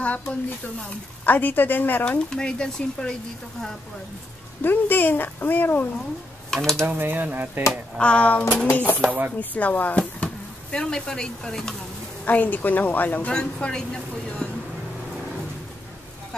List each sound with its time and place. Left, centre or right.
0.0 s a woman's voice: left
2.0 s speech: centre
4.6 s speech: left
6.5 s speech: centre
6.9 s speech: right
8.0 s a woman's voice: centre
12.3 s a woman's voice: left
13.3 s speech: centre
14.4 s vehicle: centre